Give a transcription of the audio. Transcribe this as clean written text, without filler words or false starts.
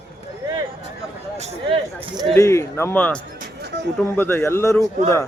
ಇಡೀ ನಮ್ಮ ಕುಟುಂಬದ ಎಲ್ಲರೂ ಕೂಡ.